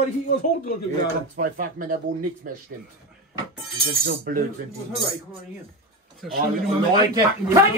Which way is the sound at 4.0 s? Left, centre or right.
Right.